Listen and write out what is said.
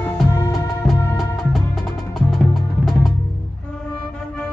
(no speech)